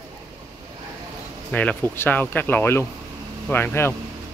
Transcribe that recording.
Này là phuộc sau các loại luôn, các bạn thấy không?